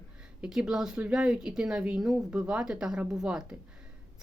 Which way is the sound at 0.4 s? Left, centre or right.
Centre.